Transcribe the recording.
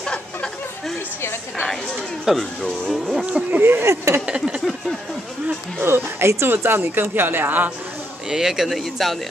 Hello. 哎，这么照你更漂亮啊！爷爷跟他一照你。